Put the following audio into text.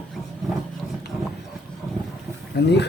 อันนี้